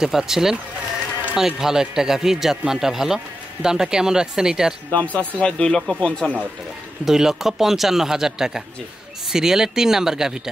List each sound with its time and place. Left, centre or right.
0.0 s a man's voice: centre
4.9 s speech: left
5.8 s speech: centre
6.0 s speech: left
7.1 s a man's voice: centre